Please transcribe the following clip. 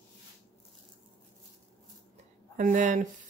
And then